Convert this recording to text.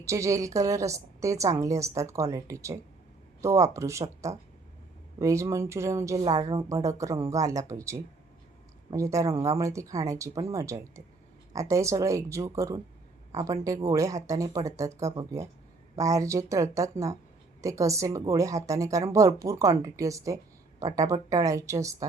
जे gel colour ते चांगले असतात क्वालिटीचे, तो वापरू शकता. व्हेज मंचुरियन म्हणजे लाल रंग, भडक रंग आला पाहिजे, म्हणजे त्या रंगामुळे ती खाण्याची पण मजा येते. आता हे सगळं एकजीव करून आपण ते गोळे हाताने पडतात का बघूया. बाहेर जे तळतात ना ते कसे गोळे हाताने, कारण भरपूर क्वांटिटी असते, पटापट तळायचे असतात.